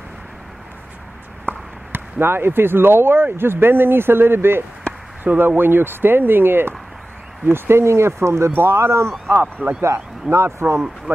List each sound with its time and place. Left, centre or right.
1.5 s a sound: right
1.9 s speech: right
5.2 s speech: right
8.5 s speech: right
9.3 s speech: right
10.3 s speech: right